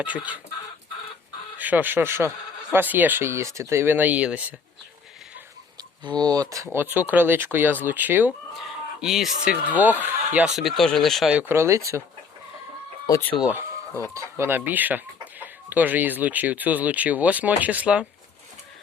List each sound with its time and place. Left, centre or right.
0.0 s speech: centre
1.5 s speech: right
3.9 s speech: centre
6.1 s speech: right
6.7 s speech: right
9.0 s speech: centre
9.5 s speech: centre
10.5 s speech: centre
11.4 s speech: right
13.1 s speech: left
13.5 s chicken: right
14.1 s speech: right; by 18.0 s centre